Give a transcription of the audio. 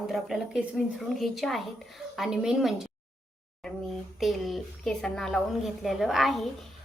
तर आपल्याला केस विंचरून घ्यायचे आहेत आणि मेन म्हणजे मी तेल केसांना लावून घेतलेलं आहे.